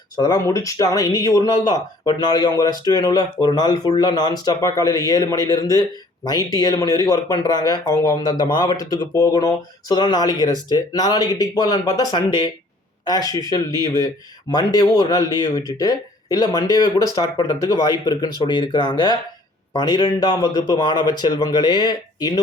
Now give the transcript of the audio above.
So அதெல்லாம் முடிச்சுட்டாங்கன்னா இன்றைக்கி ஒரு நாள் தான். பட் நாளைக்கு அவங்க ரெஸ்ட் வேணும்ல. ஒரு நாள் ஃபுல்லாக நான் ஸ்டாப்பாக காலையில் 7 மணிலேருந்து நைட்டு 7 மணி வரைக்கும் ஒர்க் பண்ணுறாங்க. அவங்க அந்த அந்த மாவட்டத்துக்கு போகணும். ஸோ அதனால் நாளைக்கு ரெஸ்ட்டு. நாளைக்கு டிக் பண்ணலான்னு பார்த்தா Sunday as usual leave. மண்டேவும் ஒரு நாள் லீவு விட்டுட்டு, இல்லை மண்டேவே கூட ஸ்டார்ட் பண்ணுறதுக்கு வாய்ப்பு இருக்குன்னு சொல்லியிருக்கிறாங்க. 12ஆம் வகுப்பு மாணவ செல்வங்களே, இன்னும்.